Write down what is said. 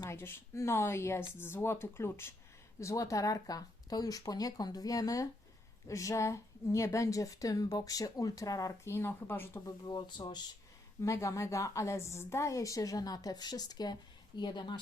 Znajdziesz. No i jest złoty klucz, złota rarka. To już poniekąd wiemy, że nie będzie w tym boksie ultra rarki, no chyba że to by było coś mega, mega, ale zdaje się, że na te wszystkie 11.